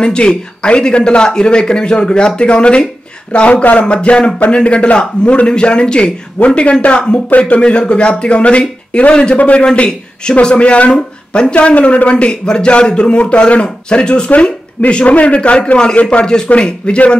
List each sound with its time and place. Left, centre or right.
0.0 s speech: left
6.4 s speech: left
15.5 s speech: left